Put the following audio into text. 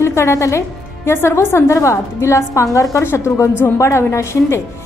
करण्यात आले. या सर्व संदर्भात विलास पांगारकर, शत्रुघ्न झोंबाड, अविनाश शिंदे.